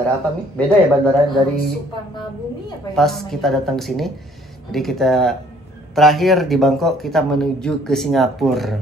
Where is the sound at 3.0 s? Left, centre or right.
Centre.